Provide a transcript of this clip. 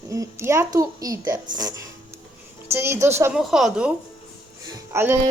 Ja tu idę. Czyli do samochodu, ale.